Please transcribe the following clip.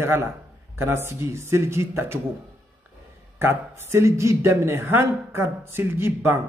Daga la ka na sigi seliji tacogo, ka seliji daminɛ han ka seliji ban.